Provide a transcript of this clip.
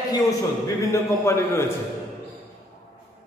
একই ঔষধ বিভিন্ন কোম্পানির রয়েছে।